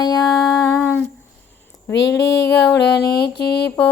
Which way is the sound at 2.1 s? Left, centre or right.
Left.